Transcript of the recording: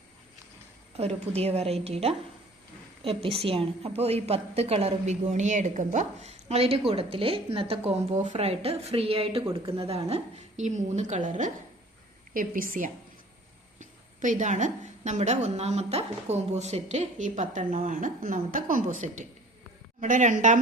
ഒരു പുതിയ വെറൈറ്റിയുടെ എപ്പിസിയാണ്. അപ്പോൾ ഈ 10 കളർ ബിഗോണിയ എടുക്കുമ്പോൾ അതിന്റെ കൂട്ടത്തിൽ ഇന്നത്തെ കോംബോ ഓഫറായിട്ട് ഫ്രീ ആയിട്ട് കൊടുക്കുന്നതാണ് ഈ 3 കളറ് എപ്പിസിയ. അപ്പോൾ ഇതാണ് നമ്മുടെ ഒന്നാമത്തെ കോംബോ സെറ്റ്. ഈ 10 എണ്ണമാണ് ഒന്നാമത്തെ കോംബോ സെറ്റ്. നമ്മുടെ രണ്ടാമത്തെ